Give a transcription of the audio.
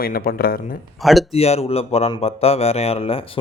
என்ன பண்ணுறாருன்னு. அடுத்து யார் உள்ளே போகிறான்னு பார்த்தா வேறு யாரும் இல்லை.